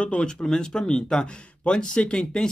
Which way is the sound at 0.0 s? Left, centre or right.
Left.